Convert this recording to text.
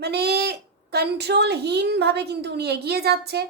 মানে কন্ট্রোলহীনভাবে কিন্তু উনি এগিয়ে যাচ্ছে।